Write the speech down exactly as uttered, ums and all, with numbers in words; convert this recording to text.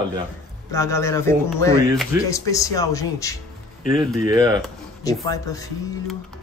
Olha, pra galera ver como Creed, é, que é especial, gente. Ele é de pai pra filho.